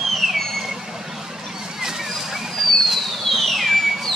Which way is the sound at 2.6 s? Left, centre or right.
Centre.